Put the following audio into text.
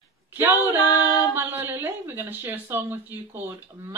Kia ora, mālō e lelei. We're going to share a song with you called